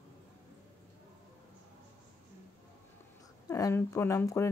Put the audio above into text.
আর আমি প্রণাম করে।